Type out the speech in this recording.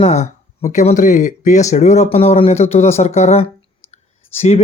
ಮುಖ್ಯಮಂತ್ರಿ BS ಯಡಿಯೂರಪ್ಪನವರ ನೇತೃತ್ವದ ಸರ್ಕಾರ. CBI.